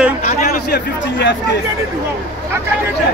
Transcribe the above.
Adeɛ no so yɛ 15 years case.